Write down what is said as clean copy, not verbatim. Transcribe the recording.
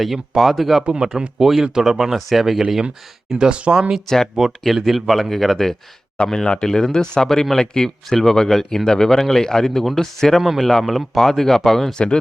பாதுகாப்பு மற்றும் கோயில் தொடர்பான சேவைகளையும் இந்த சுவாமி சாட்போட் எளிதில் வழங்குகிறது. தமிழ்நாட்டிலிருந்து சபரிமலைக்கு செல்பவர்கள் இந்த விவரங்களை அறிந்து கொண்டு சிரமம் இல்லாமலும் பாதுகாப்பாகவும் சென்று